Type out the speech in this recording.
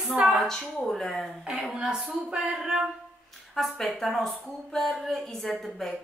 No, ci vuole. È una super. Aspetta, no, Scooper IZ Back.